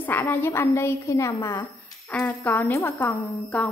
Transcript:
Xả ra giúp anh đi, khi nào mà còn nếu mà còn.